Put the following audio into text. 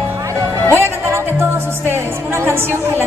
Voy a cantar ante todos ustedes una canción que la